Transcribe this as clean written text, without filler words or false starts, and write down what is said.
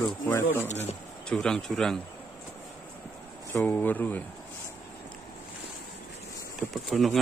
Lho, wetok dan jurang-jurang. Joweru ya. Di pegunungan.